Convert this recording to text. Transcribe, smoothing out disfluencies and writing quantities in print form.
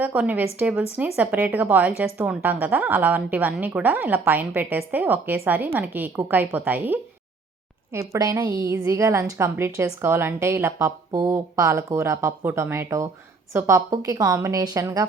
కొన్ని వెజిటేబుల్స్ని సెపరేట్గా బాయిల్ చేస్తూ ఉంటాం కదా, అలాంటివన్నీ కూడా ఇలా పైన పెట్టేస్తే ఒకేసారి మనకి కుక్ అయిపోతాయి. ఎప్పుడైనా ఈజీగా లంచ్ కంప్లీట్ చేసుకోవాలంటే ఇలా పప్పు పాలకూర, పప్పు టొమాటో, సో పప్పుకి కాంబినేషన్గా.